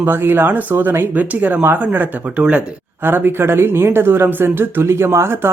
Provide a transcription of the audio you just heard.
வகையிலான சோதனை வெற்றிகரமாக நடத்தப்பட்டுள்ளது. அரபிக்கடலில் நீண்ட தூரம் சென்று துல்லியமாக.